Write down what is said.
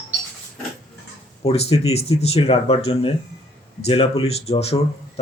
পরিস্থিতি স্থিতিশীল রাখবার জন্যে জেলা পুলিশ যশোর।